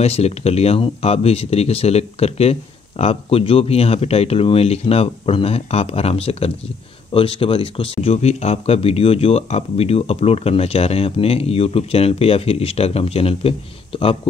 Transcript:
मैं सिलेक्ट कर लिया हूँ, आप भी इसी तरीके से सेलेक्ट करके आपको जो भी यहाँ पे टाइटल में लिखना पढ़ना है आप आराम से कर दीजिए। और इसके बाद इसको जो भी आपका वीडियो, जो आप वीडियो अपलोड करना चाह रहे हैं अपने यूट्यूब चैनल पे या फिर इंस्टाग्राम चैनल पे, तो आपको।